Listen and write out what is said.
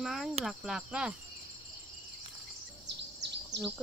Má lạc lạc ra.